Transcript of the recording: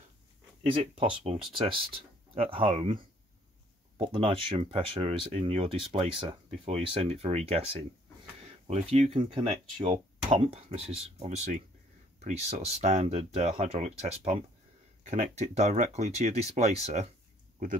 Is it possible to test at home what the nitrogen pressure is in your displacer before you send it for regassing? Well, if you can connect your pump, this is obviously pretty sort of standard hydraulic test pump, connect it directly to your displacer with the